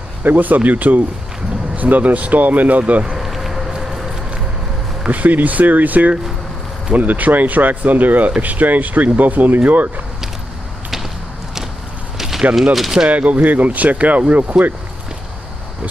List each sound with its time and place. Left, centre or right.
0.2 s speech: right
3.1 s a sound: centre
5.1 s speech: right
12.2 s a sound: centre
12.7 s speech: centre
13.1 s speech: right